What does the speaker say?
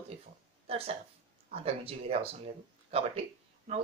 3 4, that's enough. అంతకుమించి వేరే అవసరం లేదు. కాబట్టి నువ్వు.